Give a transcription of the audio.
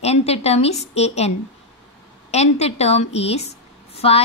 Nth term is an. Nth term is 5.